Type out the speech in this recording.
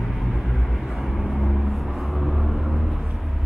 (no speech)